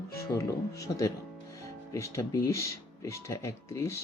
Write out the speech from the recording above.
16, 17, পৃষ্ঠা 20, পৃষ্ঠা 31।